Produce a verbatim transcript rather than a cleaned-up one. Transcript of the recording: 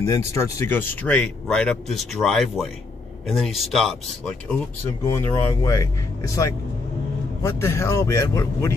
And then starts to go straight right up this driveway. And then he stops, like, oops, I'm going the wrong way. It's like, what the hell, man? What, what do